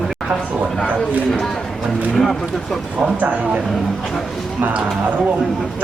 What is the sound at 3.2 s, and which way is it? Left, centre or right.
Speech, right.